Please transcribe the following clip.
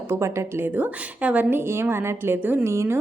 తప్పు పట్టట్లేదు, ఎవరిని ఏం అనట్లేదు. నేను.